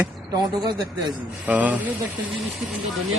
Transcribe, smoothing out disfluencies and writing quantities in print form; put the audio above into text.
Tomato গাছ দেখতে আইছি।